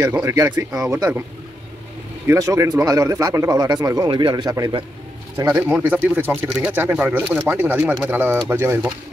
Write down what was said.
இருக்கும். Red Galaxy ஒர்த்தா இருக்கும். இதெல்லாம் ஷோ கிரேட்னு சொல்லுவாங்க. அதில் வந்து ஃபிளாட் பண்ணுறப்ப அவ்வளோ அட்டாசமாக இருக்கும். உங்களுக்கு video already share பண்ணிருப்பேன். சரிங்களா? அது 3 piece of tube size forms கேட்டிருப்பீங்க. சாம்பியன் ப்ராடக்ட் வந்து கொஞ்சம் குவான்டிட்டி கொஞ்சம் அதிகமாக இருக்கும், நல்லா பல்ஜியாக இருக்கும்.